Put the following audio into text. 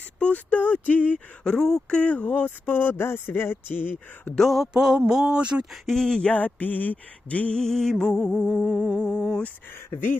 Пустоті, руки Господа святі допоможуть, і я підіймусь.